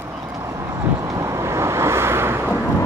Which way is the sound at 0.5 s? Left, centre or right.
Right.